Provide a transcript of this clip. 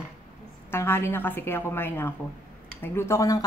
Tanghali na kasi kaya kumain na ako. Nagluto ako ng